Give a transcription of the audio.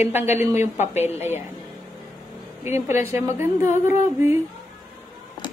Tanggalin mo yung papel. Ayan. Ganyan pala siya. Maganda. Grabe.